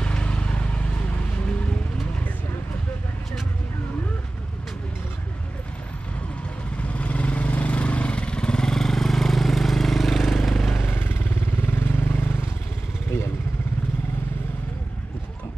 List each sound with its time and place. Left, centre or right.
0.0 s vehicle: left
6.8 s vehicle: left; by 10.5 s centre
10.5 s vehicle: centre
10.8 s vehicle: left